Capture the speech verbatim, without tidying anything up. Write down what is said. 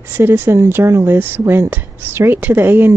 Citizen journalists went straight to the A N.